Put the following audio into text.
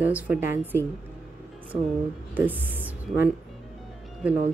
For dancing. So this one will also.